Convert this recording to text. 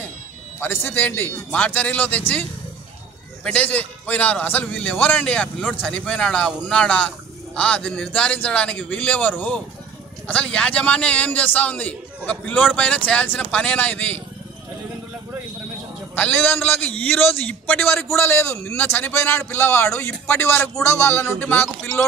పరిస్థితి ఏంటి? మార్చరీలో తెచ్చి పెట్టేసి పోయినారు. అసలు వీళ్ళు ఎవరండి? ఆ పిల్లోడు చనిపోయినాడా ఉన్నాడా అది నిర్ధారించడానికి వీళ్ళెవరు? అసలు యాజమాన్యం ఏం చేస్తూ ఉంది? ఒక పిల్లోడి పైన చేయాల్సిన పనేనా ఇది? తల్లిదండ్రులకు ఈ రోజు ఇప్పటి వరకు కూడా లేదు. నిన్న చనిపోయినాడు పిల్లవాడు, ఇప్పటి వరకు కూడా వాళ్ళ నుండి మాకు పిల్లోడు.